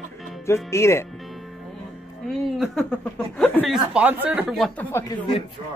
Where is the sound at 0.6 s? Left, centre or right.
Centre.